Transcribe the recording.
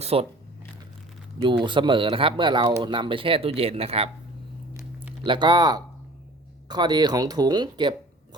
สด อยู่เสมอนะครับ เมื่อเรานำไปแช่ตู้เย็นนะครับ แล้วก็ ข้อดีของถุงเก็บ